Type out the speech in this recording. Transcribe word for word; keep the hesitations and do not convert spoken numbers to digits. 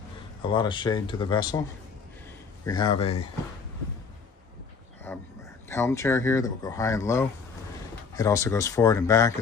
A lot of shade to the vessel. We have a um, helm chair here that will go high and low. It also goes forward and back.